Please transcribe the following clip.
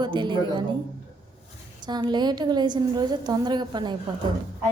తెలియదు కానీ చాలా లేటుగా లేచిన రోజు తొందరగా పని అయిపోతుంది.